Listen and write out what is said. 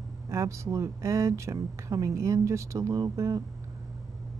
Absolute edge, I'm coming in just a little bit.